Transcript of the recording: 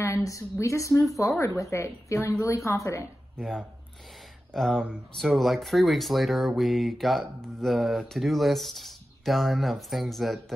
And we just moved forward with it, feeling really confident. Yeah. So like 3 weeks later, we got the to-do list done of things that